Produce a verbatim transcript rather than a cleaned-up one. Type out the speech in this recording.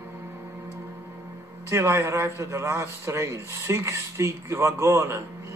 Till I arrived at the last train, sixty wagon.